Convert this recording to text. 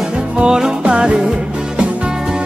Mo lumari.